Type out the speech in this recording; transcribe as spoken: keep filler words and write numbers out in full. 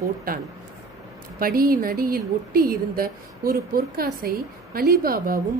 போட்டான். படியின் அடியில் ஒட்டி இருந்த ஒரு பொற்காசை அலிபாபாவும்.